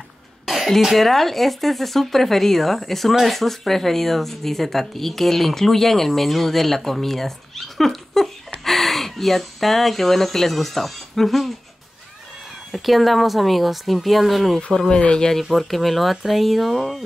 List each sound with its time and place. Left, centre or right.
0.5 s speech: centre
12.7 s speech: centre
14.7 s speech: centre
15.0 s speech: left
15.5 s speech: centre